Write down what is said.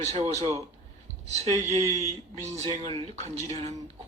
세워서 세계의 민생을 건지려는.